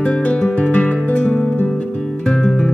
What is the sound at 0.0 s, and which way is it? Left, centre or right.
Music, left.